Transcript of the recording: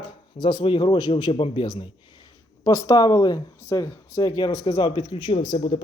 За свої гроші взагалі бомбезний. Поставили, все, як я розказав, підключили, все буде.